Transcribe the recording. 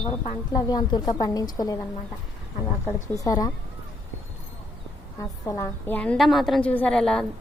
ఎవరు పంటలు అవి అంతవరకు పండించుకోలేదన్నమాట. అవి అక్కడ చూసారా, అసలు ఎండ మాత్రం చూసారా ఎలా.